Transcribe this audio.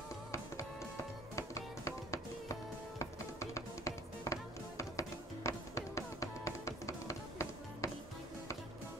Never get off the earth, 'cause it will get out your looks and do the thrill of hers. Close up your grand behind your chapter.